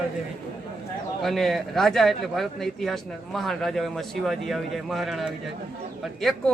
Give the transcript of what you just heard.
દેવી. અને રાજા એટલે ભારતના ઇતિહાસના મહાન રાજાઓ, એમાં શિવાજી આવી જાય, મહારાણા આવી જાય, પણ એકો.